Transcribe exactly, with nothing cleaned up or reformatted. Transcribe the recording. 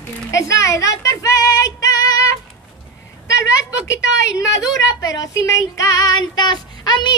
Es la edad perfecta, tal vez poquito inmadura, pero así me encantas. A mí.